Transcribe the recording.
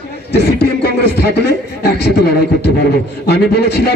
যে সিপিএম কংগ্রেস থাকলে একসাথে লড়াই করতে পারবো। আমি বলেছিলাম।